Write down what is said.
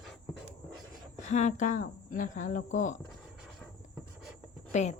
59นะคะ แล้วก็8